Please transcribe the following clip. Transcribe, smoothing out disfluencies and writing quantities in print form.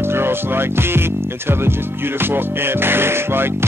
Girls like me, intelligent, beautiful, and rich like.